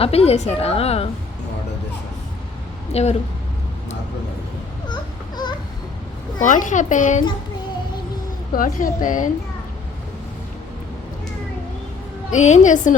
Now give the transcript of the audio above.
Apple చేశారా? Order చేశారు. ఎవరు? నాకు. What happen? What happen? ఏం చేస్తున్నావు?